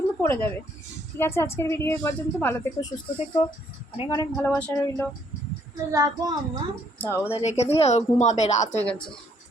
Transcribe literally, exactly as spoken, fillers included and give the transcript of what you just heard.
কিন্তু পড়ে যাবে। ঠিক আছে, আজকের ভিডিও পর্যন্ত। ভালো থেকো, সুস্থ থেকো, অনেক অনেক ভালোবাসা রইলো। রাখো আম্মা। দাও, ওদের রেখে দিয়ে ঘুমাবে, রাত হয়ে গেছে।